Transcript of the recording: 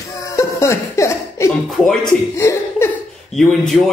Okay. I'm quoting. You enjoy.